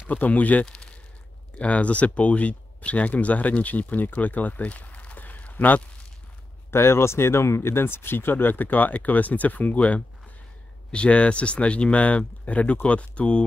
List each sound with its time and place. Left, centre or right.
0.1 s speech: left
6.7 s speech: left